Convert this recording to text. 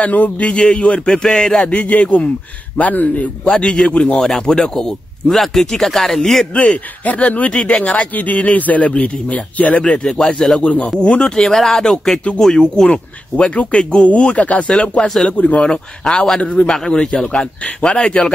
Nwoŋo DJ yore pe, da DJ kom man, kwa DJ kudi ŋo daŋ pwod akobo. Nwoŋo daŋ kec kakare lyet de. Ento nwoŋo itye ideŋ arac, itye ni celebrity, meja. Celebrity kwa cele kudi ŋo. Wun doŋ timere a doŋ kec ogoyowu kuno. Wek doŋ kec gowu kaka celeb kwa cele kudi ŋo no. Wan doŋ tye make wunu i calo kan. Wan daŋ i calo kan.